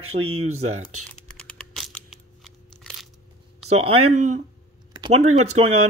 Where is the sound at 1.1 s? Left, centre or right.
Centre.